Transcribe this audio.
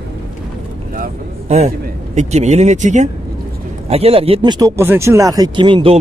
Ha, 2000. Yili necha ekan? Akalar, 79-yil, narxi 2000 dollar.